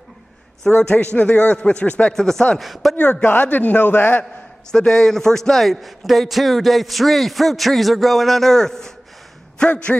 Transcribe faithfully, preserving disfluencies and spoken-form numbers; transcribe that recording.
It's the rotation of the earth with respect to the sun. But your God didn't know that. It's the day and the first night. Day two, day three, fruit trees are growing on earth. Fruit trees.